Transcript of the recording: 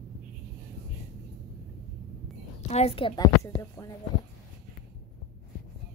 Let's get back to the point of it.